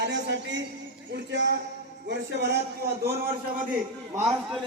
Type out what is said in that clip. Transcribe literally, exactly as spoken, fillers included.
जाण्यासाठी पुढच्या वर्षभरात किंवा दोन वर्षामध्ये महाराष्ट्र.